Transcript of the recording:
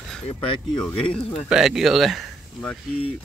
ये पैक ही हो गई इसमें, पैक ही हो गए। बाकी।